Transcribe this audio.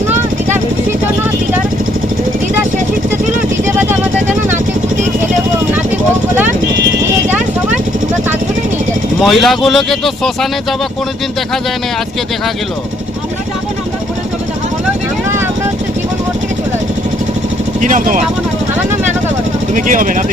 দিদার খুশির জন্য, দিদার শেষ ইচ্ছে ছিল ডিজে বাজে আমাদের যেন নাতি পুতি ছেলে বউ নাতি বউগুলা নিয়ে যায় সবাই, আমরা তার জন্য নিয়ে যাচ্ছি। মহিলাগুলোকে তো শ্মশানে যাওয়া কোনোদিন দেখা যায় না, আজকে দেখা গেল। আমরা হচ্ছে জীবন মোড় থেকে চলে আসছি। কি নাম তোমার? আমার নাম মেনকা বর্মা। তুমি কি হবে নাতি?